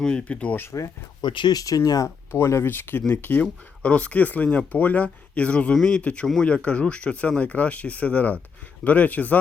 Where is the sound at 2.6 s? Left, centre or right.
Left.